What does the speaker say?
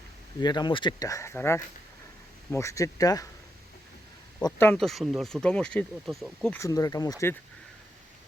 ইয়েটা মসজিদটা, তারার মসজিদটা অত্যন্ত সুন্দর, ছোটো মসজিদ অথচ খুব সুন্দর একটা মসজিদ।